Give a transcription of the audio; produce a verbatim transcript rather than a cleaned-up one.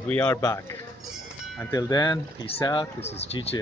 We are back. Until then, peace out. This is G J.